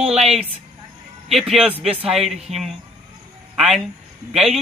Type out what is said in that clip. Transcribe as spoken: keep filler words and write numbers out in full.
Lights appears beside him and guided.